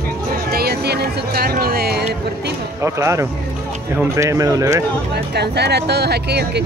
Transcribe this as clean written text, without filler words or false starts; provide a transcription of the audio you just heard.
Ellos tienen su carro de deportivo. Oh, claro. Es un BMW. Para alcanzar a todos aquellos que